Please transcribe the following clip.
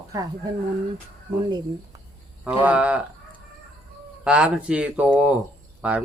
ค่ะให้เพิ่นหมุนหมุนเหรียญ เพราะว่าปลามันสี่โตวปลา